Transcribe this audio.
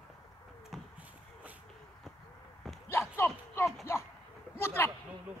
Ja, kom, kom, ja. Moet trap.